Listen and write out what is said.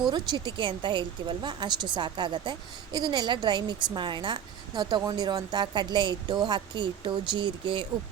3 ಚಿಟಿಕೆ ಅಂತ ಹೇಳ್ತೀವಲ್ವ, ಅಷ್ಟು ಸಾಕಾಗತ್ತೆ. ಇದನ್ನೆಲ್ಲ ಡ್ರೈ ಮಿಕ್ಸ್ ಮಾಡೋಣ. ನಾವು ತೊಗೊಂಡಿರುವಂಥ ಕಡಲೆ ಹಿಟ್ಟು, ಅಕ್ಕಿ ಹಿಟ್ಟು, ಜೀರಿಗೆ, ಉಪ್ಪು.